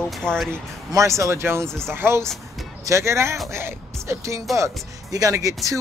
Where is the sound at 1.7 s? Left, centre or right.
Centre.